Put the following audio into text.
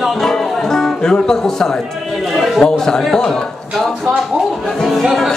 Ils veulent pas qu'on s'arrête. Bon, on s'arrête pas alors.